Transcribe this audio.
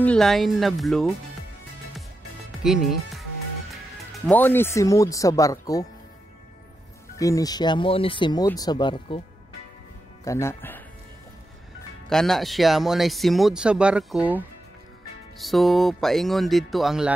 Line na blue kini mao ni simod sa barko. Kini siya mao ni simod sa barko. Kana siya mo na simod sa barko. So paingon dito ang line.